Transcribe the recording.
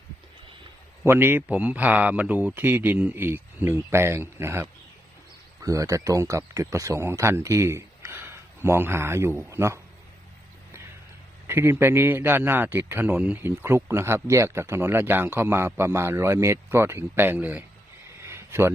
วันนี้ผมพามาดูที่ดินอีกหนึ่งแปลงนะครับ เผื่อจะตรงกับจุดประสงค์ของท่านที่ มองหาอยู่เนาะ ที่ดินแปลงนี้ด้านหน้าติดถนนหินคลุกนะครับ แยกจากถนนลาดยางเข้ามาประมาณ100 เมตรก็ถึงแปลงเลย ส่วน